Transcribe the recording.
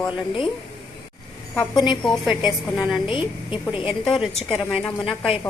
పప్పుని పోపు పెట్టేసుకున్నానండి. ఇప్పుడు ఎంతో రుచికరమైన మునక్కాయ.